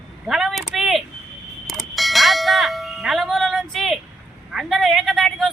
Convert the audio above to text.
గళమిప్పి రాష్ట్ర నలుమూలల నుంచి అందరూ ఏకదాటిగా.